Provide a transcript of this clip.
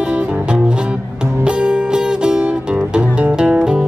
(no speech)